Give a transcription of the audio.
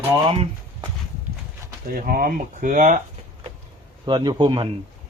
หอม ใส่หอม มะเขือ ส่วนอยู่พุ่มหั่น